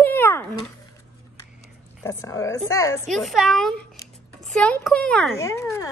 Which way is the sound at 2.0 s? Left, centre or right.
Centre.